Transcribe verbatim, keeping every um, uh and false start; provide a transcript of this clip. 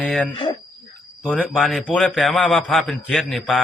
ตัวนี้บานี้ปู่ได้แปลมาว่าพระเป็นเจ็ดนี่ปลา